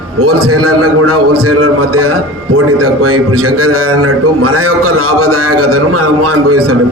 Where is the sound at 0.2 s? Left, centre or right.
Right.